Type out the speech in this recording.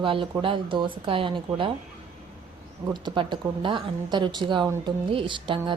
వాళ్ళు కూడా అది దోసకాయ అని కూడా గుర్తుపట్టకుండా అంత రుచిగా ఉంటుంది, ఇష్టంగా.